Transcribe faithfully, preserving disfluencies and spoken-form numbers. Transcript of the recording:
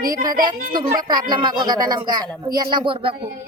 ನೀರ್ನದೇ ತುಂಬಾ ಪ್ರಾಬ್ಲಮ್ ಆಗೋಗದ ನಮ್ಗ. ಎಲ್ಲ ಬರ್ಬೇಕು.